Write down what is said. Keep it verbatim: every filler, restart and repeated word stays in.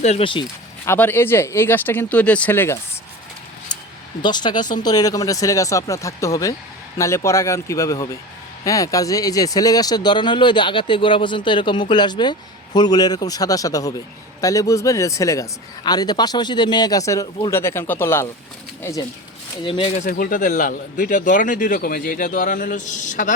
দেশবাসী। আবার এই যে এই গাছটা কিন্তু এদের ছেলে গাছ, দশটা গাছ অন্তর এরকম একটা ছেলে গাছও আপনার থাকতে হবে, নাহলে পরাগায়ন কীভাবে হবে? হ্যাঁ, কাজে এই যে ছেলে গাছের ধরন হলো এই যে আগাতে গোড়া পর্যন্ত এরকম মুকুল আসবে, ফুলগুলো এরকম সাদা সাদা হবে, তাহলে বুঝবেন এটা ছেলে গাছ। আর এদের পাশাপাশি যে মেয়ে গাছের ফুলটা দেখেন কত লাল, এই যে এই যে মেয়ে গাছের ফুলটাতে লাল, দুইটা ধরনই দুই রকমের, যে এটা ধরন হলো সাদা।